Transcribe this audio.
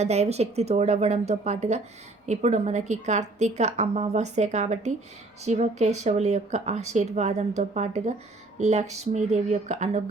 దైవశక్తి తోడవ్వడంతో పాటుగా ఇప్పుడు మనకి కార్తీక అమావాస్య కాబట్టి శివకేశవుల యొక్క ఆశీర్వాదంతో పాటుగా లక్ష్మీదేవి యొక్క అనుగ్రహం.